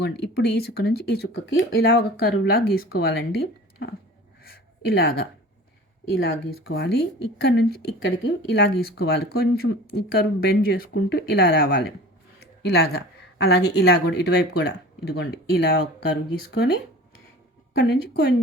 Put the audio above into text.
ఇప్పుడు ఈ చుక్క నుంచి ఈ చుక్కకి ఇలా ఒక కరువులా గీసుకోవాలండి. ఇలాగా ఇలా గీసుకోవాలి. ఇక్కడ నుంచి ఇక్కడికి ఇలా గీసుకోవాలి. కొంచెం కరువు బెండ్ చేసుకుంటూ ఇలా రావాలి ఇలాగా. అలాగే ఇలా కూడా ఇటువైపు కూడా ఇదిగోండి ఇలా ఒక కరువు గీసుకొని ఇక్కడ నుంచి కొంచెం.